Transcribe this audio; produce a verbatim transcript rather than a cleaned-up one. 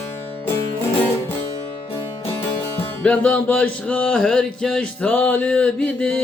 Benden başka herkes talibidir.